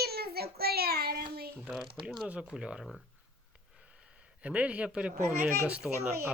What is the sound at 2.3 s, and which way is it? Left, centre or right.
Speech, centre.